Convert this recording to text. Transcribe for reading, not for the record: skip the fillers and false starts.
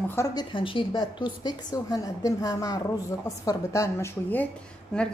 ما خرجت هنشيل بقى ال toothpicks وهنقدمها مع الرز الأصفر بتاع المشويات. ونرجع.